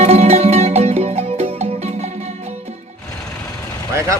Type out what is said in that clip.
ไปครับ